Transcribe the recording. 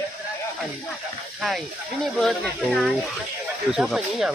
อันใช่มินิเบิร์ดเนี่ย โอ้ สู้ๆครับ เป็นอหย่าง